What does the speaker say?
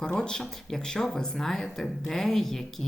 Коротша, якщо ви знаєте деякі.